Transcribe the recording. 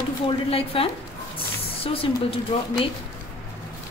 To fold it like fan. So simple to draw, make.